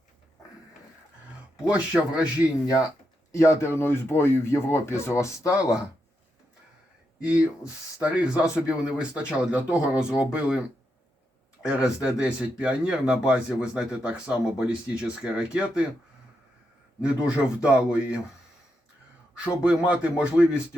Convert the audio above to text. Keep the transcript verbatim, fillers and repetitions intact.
Площа вражіння ядерною зброєю в Європі зростала, і старих засобів не вистачало. Для того розробили Р С Д десять «Піонер» на базі, ви знаєте, так само балістичної ракети, не дуже вдалої, щоб мати можливість.